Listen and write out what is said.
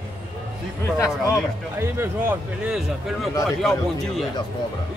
Cinco Luiz das Cobras. Aí, meu jovem, beleza? Pelo meu cordial bom dia. Luiz das Cobras.